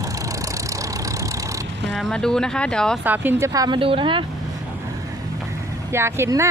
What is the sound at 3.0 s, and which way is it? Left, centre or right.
Speech, right.